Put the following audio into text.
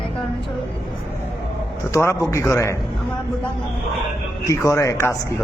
এই কারণে চলে যেতেছে। তো তোমার আব্বু কি করে? আমার আব্বু টাকা কি করে, কাজ কি?